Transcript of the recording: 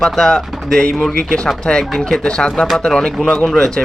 পাতা দেই মুরগিকে সপ্তাহে একদিন খেতে। সজনা পাতার অনেক গুণাগুণ রয়েছে।